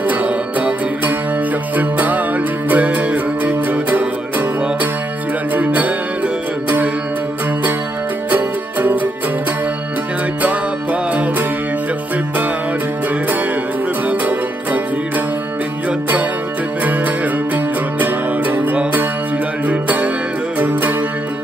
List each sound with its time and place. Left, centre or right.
0.1 s music: centre
5.5 s music: centre
8.3 s music: centre
10.4 s music: centre
14.0 s music: centre
17.9 s music: centre